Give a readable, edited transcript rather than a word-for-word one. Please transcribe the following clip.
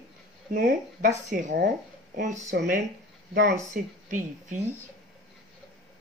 Nous passerons une semaine dans cette belle ville.